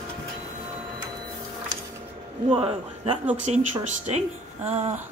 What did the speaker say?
Whoa, that looks interesting.